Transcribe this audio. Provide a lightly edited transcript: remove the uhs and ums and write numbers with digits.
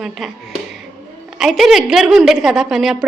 అనమాట. అయితే రెగ్యులర్గా ఉండేది కదా పని. అప్పుడు.